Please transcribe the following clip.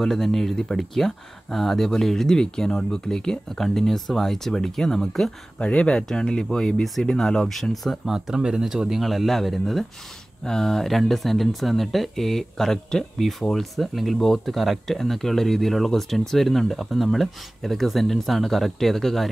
തന്നെ എഴുതി പഠിക്കുക, അതേപോലെ എഴുതി വെക്കുക നോട്ട്ബുക്കിലേക്ക്, കണ്ടിന്യൂസ് വായിച്ച് പഠിക്കുക. നമുക്ക് പഴയ പാറ്റേണിൽ ഇപ്പോൾ ABCD 4 options മാത്രം വരുന്ന ചോദ്യങ്ങളല്ല വരുന്നത്. രണ്ട് സെൻറ്റൻസ് തന്നിട്ട് A correct, B false, അല്ലെങ്കിൽ ബോത്ത് കറക്റ്റ് എന്നൊക്കെയുള്ള രീതിയിലുള്ള ക്വസ്റ്റ്യൻസ് വരുന്നുണ്ട്. അപ്പം നമ്മൾ ഏതൊക്കെ സെൻറ്റൻസാണ് കറക്റ്റ്, ഏതൊക്കെ